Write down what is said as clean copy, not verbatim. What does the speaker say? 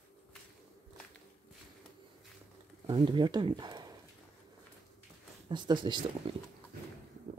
And we are down. This doesn't stop me.